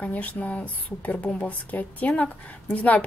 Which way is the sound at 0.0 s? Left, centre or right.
Left.